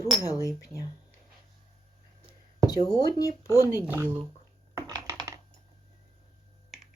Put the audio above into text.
2 липня. Сьогодні понеділок.